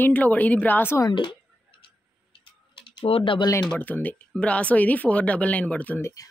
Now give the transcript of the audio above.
దీంట్లో కూడా ఇది బ్రాసో అండి, 499 పడుతుంది. బ్రాసో ఇది 499 పడుతుంది.